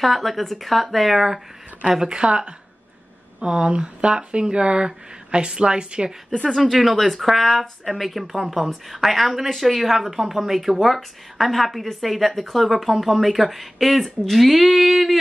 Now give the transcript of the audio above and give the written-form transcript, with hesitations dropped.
Cut, look, there's a cut there. I have a cut on that finger. I sliced here. This is from doing all those crafts and making pom-poms. I am going to show you how the pom-pom maker works. I'm happy to say that the Clover pom-pom maker is genius.